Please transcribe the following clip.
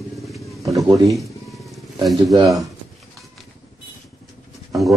Pondok Kodi, dan juga anggota.